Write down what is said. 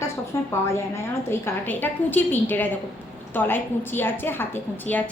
সবসময় পাওয়া যায় না জানো তো এই কালারটা। এটা কুচি প্রিন্টের, দেখো তলায় কুচি আছে, হাতে কুচি আছে।